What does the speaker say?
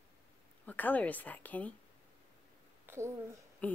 What color is that, Kenny? King.